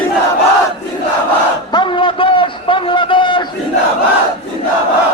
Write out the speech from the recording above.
Bangladesh, Bangladesh.